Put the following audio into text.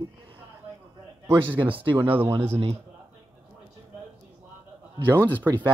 Busch is going to steal another one, isn't he? Jones is pretty fast.